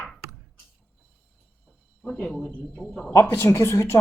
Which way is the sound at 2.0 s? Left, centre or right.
Centre.